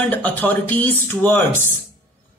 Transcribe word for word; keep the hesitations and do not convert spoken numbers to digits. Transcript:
Authorities towards.